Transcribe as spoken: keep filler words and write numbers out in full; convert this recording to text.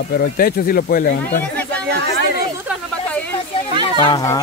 Pero el techo sí lo puede levantar. Ajá.